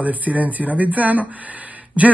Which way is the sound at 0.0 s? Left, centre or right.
Right.